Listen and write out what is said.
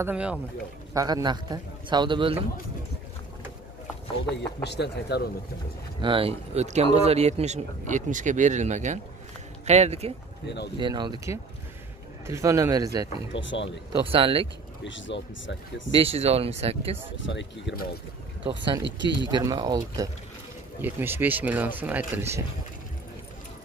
Yo'qmi? Yo'q. Faqat naqdda. Savdo bo'ldimi? Savdo 70 dan qaytarib o'tgan bozor. Ha, o'tgan bozor 70 ga berilmagan. Qayerdiki? Denovdiki. Denovdiki. Telefon nomeringizni ayting. 90lik. 90lik. 568. 568. 92 26. 92 26. 75 million so'm aytilishi.